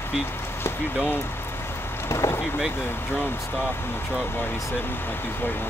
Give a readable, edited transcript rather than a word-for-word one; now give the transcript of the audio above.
If you make the drum stop in the truck while he's sitting, like he's waiting on.